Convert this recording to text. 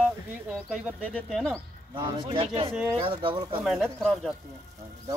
भी कई बार दे देते हैं ना, उसकी वजह से डबल मेहनत खराब जाती है।